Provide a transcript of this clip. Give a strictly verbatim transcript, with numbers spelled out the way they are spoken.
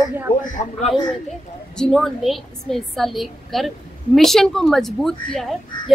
यहाँ पर आए हुए थे जिन्होंने इसमें हिस्सा लेकर मिशन को मजबूत किया है।